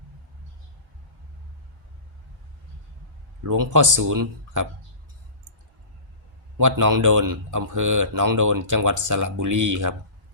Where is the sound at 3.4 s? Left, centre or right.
Right.